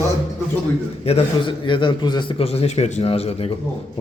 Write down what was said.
Do przodu idę. Jeden plus jest tylko, że nie śmierdzi na razie od niego. No.